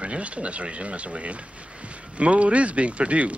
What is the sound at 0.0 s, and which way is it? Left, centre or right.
Speech, right.